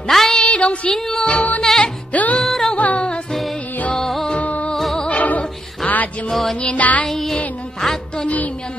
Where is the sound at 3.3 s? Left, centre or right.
Centre.